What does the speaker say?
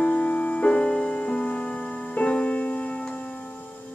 (no speech)